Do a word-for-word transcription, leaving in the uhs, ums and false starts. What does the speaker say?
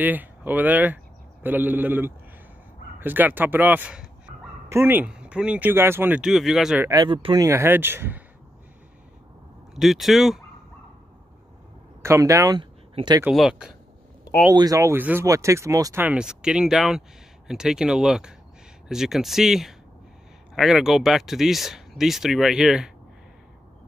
See over there? Just gotta top it off. Pruning. Pruning you guys want to do if you guys are ever pruning a hedge. Do two. Come down and take a look. Always, always. This is what takes the most time, is getting down and taking a look. As you can see, I gotta go back to these, these three right here.